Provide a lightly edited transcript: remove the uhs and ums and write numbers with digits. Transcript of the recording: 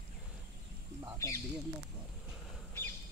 బాగా పెద్దగా.